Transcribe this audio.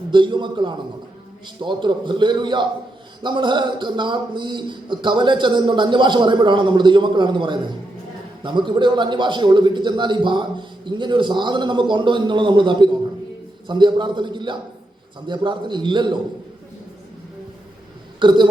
ദൈവമക്കളാണെന്നുള്ളത്. സ്തോത്രം, ഹല്ലേലൂയ. നമ്മൾ ഈ കവല ചെന്നുകൊണ്ട് അന്യഭാഷ പറയുമ്പോഴാണോ നമ്മൾ ദൈവമക്കളാണെന്ന് പറയുന്നത്? നമുക്കിവിടെയുള്ള അന്യഭാഷയുള്ളൂ. വീട്ടിൽ ചെന്നാൽ ഇങ്ങനെ ഒരു സാധനം നമുക്കുണ്ടോ എന്നുള്ളത് നമ്മൾ തപ്പി നോക്കണം. സന്ധ്യാപ്രാർത്ഥനയ്ക്കില്ല, സന്ധ്യാപ്രാർത്ഥന ഇല്ലല്ലോ. കൃത്യമായി.